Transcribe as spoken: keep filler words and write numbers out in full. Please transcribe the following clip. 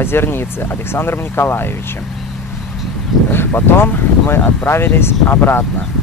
Озернице Александром Николаевичем. Потом мы отправились обратно.